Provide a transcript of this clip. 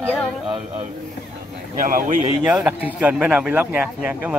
Dễ thương. Nhưng mà quý vị nhớ đăng ký kênh Bé Nam Vlog nha. Nha, cảm ơn.